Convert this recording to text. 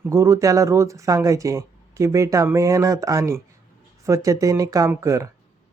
गुरु त्याला रोज सांगायचे की, बेटा, मेहनत आणि स्वच्छतेने काम कर.